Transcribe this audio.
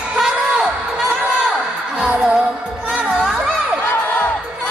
Hello，Hello，Hello，Hello。